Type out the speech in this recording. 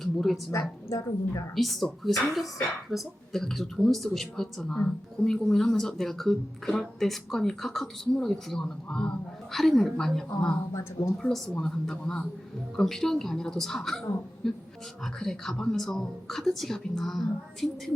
모르겠지만 나도 뭔지 알아. 있어. 그게 생겼어. 그래서 내가 계속 돈을 쓰고 싶어 했잖아. 고민 고민하면서 내가 그럴 때 습관이 카카오톡 선물하기 구경하는 거야. 할인을 많이 하거나 맞아. 1+1을 한다거나 그럼 필요한 게 아니라도 사. 아 그래, 가방에서 카드 지갑이나 틴트.